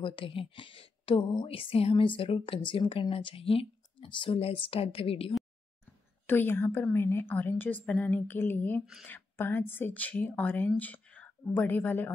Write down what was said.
होते हैं, तो इसे हमें ज़रूर कंज्यूम करना चाहिए। So let's start the video. तो यहाँ पर मैंने ऑरेंज जूस बनाने के लिए 5 से 6 ऑरेंज बड़े वाले।